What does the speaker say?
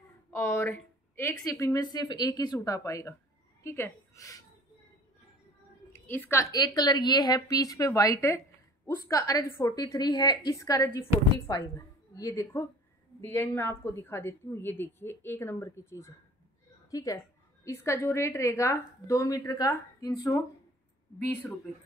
और एक शिपिंग में सिर्फ एक ही सूट आ पाएगा, ठीक है। इसका एक कलर ये है पीच पे वाइट है, उसका अर्ज 43 है, इसका अर्ज 45 है। ये देखो डिजाइन मैं आपको दिखा देती हूँ, ये देखिए एक नंबर की चीज़ है, ठीक है। इसका जो रेट रहेगा 2 मीटर का 320 रुपये।